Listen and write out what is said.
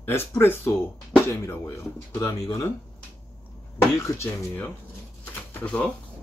에스프레소 잼이라고 해요. 그 다음에 이거는 밀크 잼이에요. 그래서